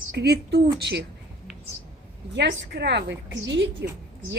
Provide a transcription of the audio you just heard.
Квітучих яскравих квітів.